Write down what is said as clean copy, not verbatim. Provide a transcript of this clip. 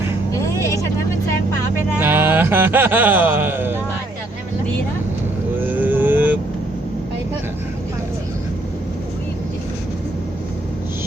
เอ้ยไอ้คันนั้นมันแซงป๋าไปแล้ว นะ ป๋าจัดให้มัน ดีนะ ปึ๊บ ไปเถอะ ไปเลย